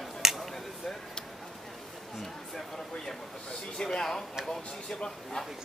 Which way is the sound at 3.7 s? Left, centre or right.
Left.